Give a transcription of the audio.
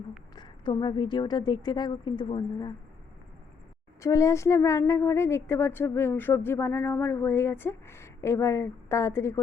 তোমরা ভিডিওটা দেখতে থাকো কিন্তু বন্ধুরা। চলে আসলাম রান্নাঘরে, দেখতে পাচ্ছ সবজি বানানো আমার হয়ে গেছে। এবার তাড়াতাড়ি করে।